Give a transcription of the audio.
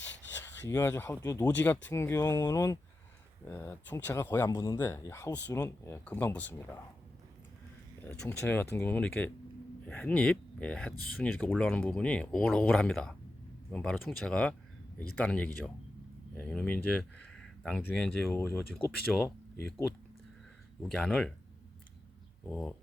이거 아주 노지 같은 경우는 총채가 거의 안 붙는데 이 하우스는 금방 붙습니다. 총채 같은 경우는 이렇게 햇잎, 햇순이 이렇게 올라오는 부분이 오글오글합니다. 이건 바로 총채가 있다는 얘기죠. 이놈이 이제 나중에 이제 요 지금 꽃피죠. 이 꽃 여기 안을.